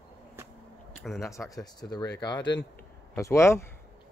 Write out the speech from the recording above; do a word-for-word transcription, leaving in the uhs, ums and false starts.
And then that's access to the rear garden as well.